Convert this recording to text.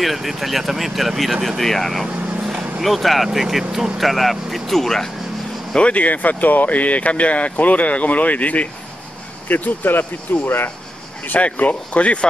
Dettagliatamente la villa di Adriano, notate che tutta la pittura, lo vedi che infatti cambia colore come lo vedi? Sì, che tutta la pittura, ecco, così fa.